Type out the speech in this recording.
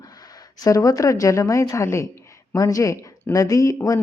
सर्वत्र जलमय झाले, म्हणजे नदी व.